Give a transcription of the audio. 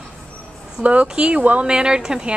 Low-key, well-mannered companion.